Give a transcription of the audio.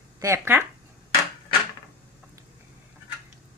แซ่บคัก